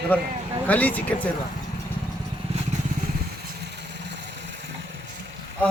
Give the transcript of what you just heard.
பாருங்க, களி சிக்கன் சேர்வா.